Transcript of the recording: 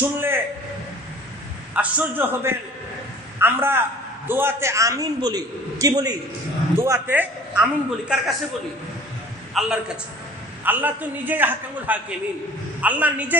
শুনলে আশ্চর্য হবেন, আমরা দোয়াতে আমিন বলি। কি বলি? দোয়াতে আমিন বলি। কার কাছে বলি? আল্লাহর কাছে। আল্লাহ তো নিজেই হাকামুল হাকিমিন, আল্লাহ নিজে।